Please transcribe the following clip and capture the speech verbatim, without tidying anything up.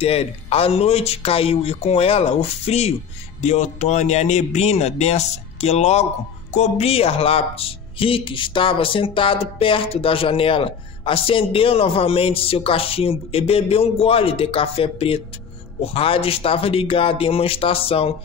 A noite caiu e com ela o frio de outono e a neblina densa que logo cobria as lápides. Rick estava sentado perto da janela. Acendeu novamente seu cachimbo e bebeu um gole de café preto. O rádio estava ligado em uma estação.